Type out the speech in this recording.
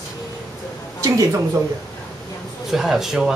经典重不重要？所以他有修啊。